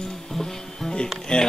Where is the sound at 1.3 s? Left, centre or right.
Left.